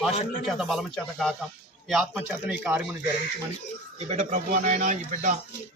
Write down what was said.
మా శక్తి చేత బలము చేత కాక ఈ ఆత్మ చేతనే ఈ కార్యమును జరిగించమని ఈ బిడ్డ ప్రభువనైనా ఈ బిడ్డ.